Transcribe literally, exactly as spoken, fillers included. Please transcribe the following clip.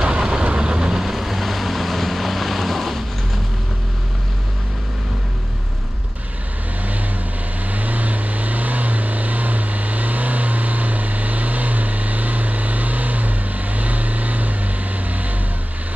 (no speech)